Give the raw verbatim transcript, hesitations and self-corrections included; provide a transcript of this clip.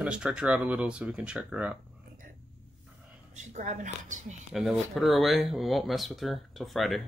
Gonna stretch her out a little so we can check her out. Okay. She's grabbing onto me. And then we'll put her away. We won't mess with her till Friday.